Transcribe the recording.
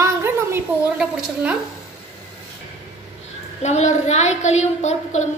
வாங்க நம்ம இப்போ உருண்டை பிடிச்சிடலாம். நம்மளோட ராய்க்களியும் பருப்பு குழம்பு.